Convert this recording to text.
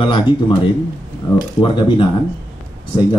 Lagi kemarin warga binaan, sehingga.